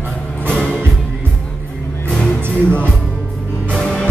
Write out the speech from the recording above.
ความยินดี ที่เรา